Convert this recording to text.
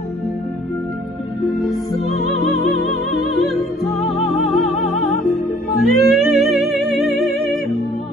Santa Maria.